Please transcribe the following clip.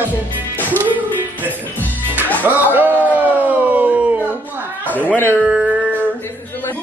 Oh! The winner.